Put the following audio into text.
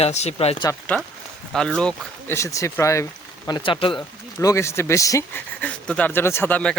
আসছি প্রায় 4টা, আর লোক এসেছে প্রায় মানে 4টা লোক এসেছে বেশি, তো তার জন্য ছাতা মেকআপ।